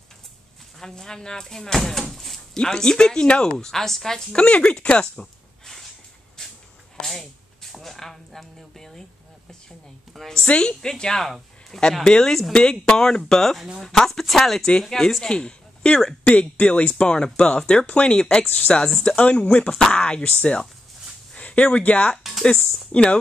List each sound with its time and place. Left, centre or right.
0.7 s speech: centre
5.2 s a sound: centre
10.1 s speech: centre
10.5 s speech: centre
18.9 s speech: centre
19.1 s speech: left